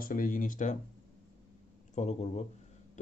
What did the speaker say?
আসলে এই জিনিসটা ফলো করব। তো।